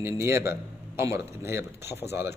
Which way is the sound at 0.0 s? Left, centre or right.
Right.